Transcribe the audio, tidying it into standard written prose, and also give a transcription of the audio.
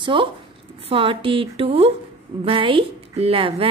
So 42 by 11.